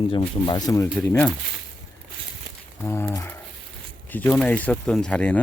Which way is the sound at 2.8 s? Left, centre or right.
Centre.